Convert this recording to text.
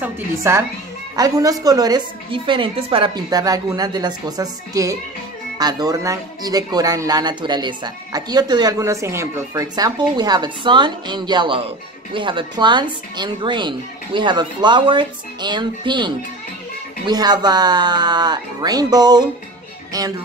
A utilizar algunos colores diferentes para pintar algunas de las cosas que adornan y decoran la naturaleza. Aquí yo te doy algunos ejemplos. For example, we have a sun in yellow. We have a plants in green. We have a flowers in pink. We have a rainbow and